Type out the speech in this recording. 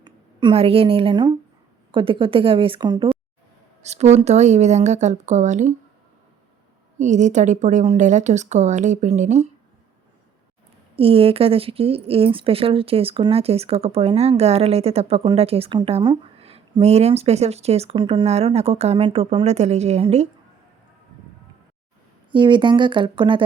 మరిగే నీళ్ళను కొద్ది కొద్దిగా వేసుకుంటూ స్పూన్తో ఈ విధంగా కలుపుకోవాలి. ఇది తడి పొడి ఉండేలా చూసుకోవాలి ఈ పిండిని. ఈ ఏకాదశికి ఏం స్పెషల్ చేసుకున్నా చేసుకోకపోయినా గారెలు అయితే తప్పకుండా చేసుకుంటాము. మీరేం స్పెషల్స్ చేసుకుంటున్నారో నాకు కామెంట్ రూపంలో తెలియజేయండి. ఈ విధంగా కలుపుకున్న.